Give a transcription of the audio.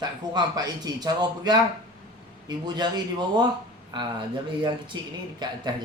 Tak kurang 4 inci. Cara pegang, ibu jari di bawah, jari yang kecil ni dekat atas.